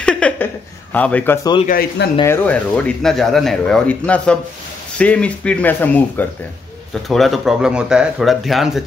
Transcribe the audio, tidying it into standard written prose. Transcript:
हाँ भाई, कसोल का इतना नैरो है रोड, इतना ज़्यादा नैरो है और इतना सब सेम स्पीड में ऐसा मूव करते हैं, तो थोड़ा तो प्रॉब्लम होता है, थोड़ा ध्यान से।